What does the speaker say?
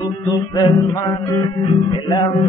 Frutos del mar, el